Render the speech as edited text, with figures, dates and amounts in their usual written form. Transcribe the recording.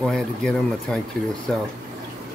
Go ahead to get them a tank to themselves.